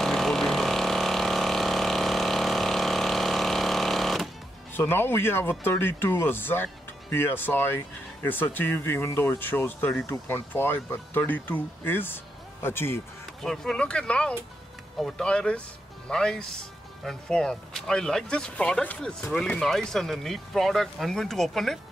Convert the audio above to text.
So now we have a 32 exact PSI. It's achieved even though it shows 32.5, but 32 is achieved. So if you look at now, our tire is nice and firm. I like this product. It's really nice and a neat product. I'm going to open it.